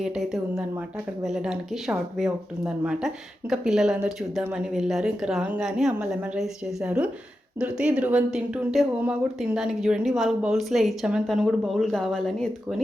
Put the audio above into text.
Gate అయితే ఉందన్నమాట. అక్కడికి వెళ్ళడానికి షార్ట్ వే ఒకటి ఉందన్నమాట. ఇంకా పిల్లలందరూ చూద్దామని వెళ్ళారు. ఇంకా రాగానే అమ్మ లెమన్ రైస్ చేశారు. ధృతి ధ్రువన్ తింటుంటే హోమా కూడా తినడానికి చూడండి వాళ్ళకి బౌల్స్లో ఇచ్చామని తను కూడా బౌల్ కావాలని ఎత్తుకొని.